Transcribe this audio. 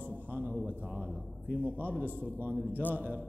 سبحانه وتعالى. في مقابل السلطان الجائر.